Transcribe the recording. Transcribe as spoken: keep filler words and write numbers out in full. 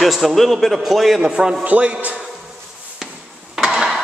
Just a little bit of play in the front plate.